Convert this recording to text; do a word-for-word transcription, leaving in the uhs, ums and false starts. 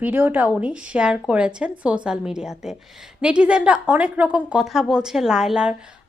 ভিডিওটা উনি শেয়ার করেছেন সোশ্যাল মিডিয়াতে। নেটিজেনরা অনেক রকম কথা বলছে লায়লার।